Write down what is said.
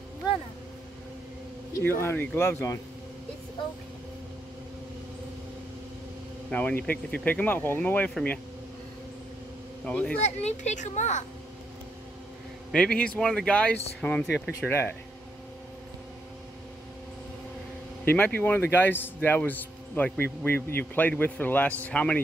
Runner. You don't have any gloves on. It's okay. Now, if you pick him up, hold him away from you. He's letting me pick him up. Maybe he's one of the guys. I'm going to take a picture of that. He might be one of the guys that was like you played with for the last how many